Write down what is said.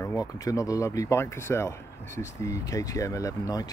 And welcome to another lovely bike for sale. This is the KTM 1190.